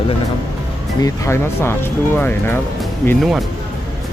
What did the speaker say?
เลยนะครับ มี Thai massage ด้วยนะครับ มีนวด